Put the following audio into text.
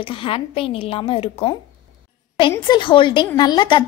Hand pain இல்லாமல் இருக்கும். Pencil holding நல்லா.